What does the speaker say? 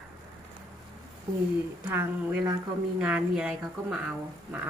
มีทางเวลาเขามีงานมีอะไรเขาก็มาเอา